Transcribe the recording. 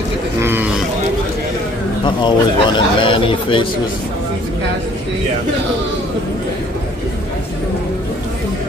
I always wanted Man-E-Faces. Yeah.